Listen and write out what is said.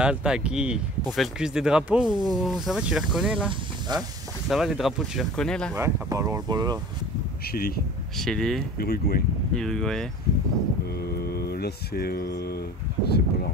Altaki. On fait le quiz des drapeaux ou ça va, tu les reconnais là? Hein? Ça va les drapeaux, tu les reconnais là? Ouais, à part le là. Chili. Chili. Uruguay. Uruguay. Là c'est pas.